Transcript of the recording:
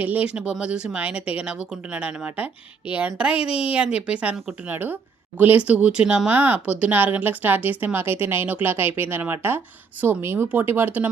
చెల్లేసిన బొమ్మ చూసి మా ఆయన తెగ నవ్వుకుంటున్నాడు అనమాట. ఏంట్రా ఇది అని చెప్పేసి అనుకుంటున్నాడు. ముగ్గులేస్తూ కూర్చున్నామా, పొద్దున్న 6 గంటలకు స్టార్ట్ చేస్తే మాకైతే 9 o'clock అయిపోయింది అనమాట. సో మేము పోటీ పడుతున్నాం.